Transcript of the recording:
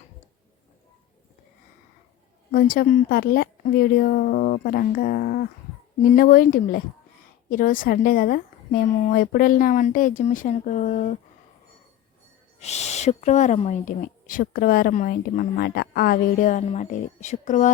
కొంచెం పర్లే వీడియో పరంగా. నిన్న పోయింటింలే, ఈరోజు సండే కదా. మేము ఎప్పుడు వెళ్ళినామంటే ఎగ్జిబిషన్కు శుక్రవారం పోయింటిమి, శుక్రవారం పోయింటిమి అనమాట. ఆ వీడియో అనమాట ఇది. శుక్రవారం.